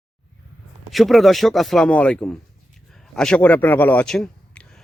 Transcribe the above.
সুপ্রিয় দর্শক, আসসালামু আলাইকুম। আশা করি আপনারা ভালো আছেন।